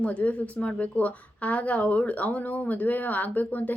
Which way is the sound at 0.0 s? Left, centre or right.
Left.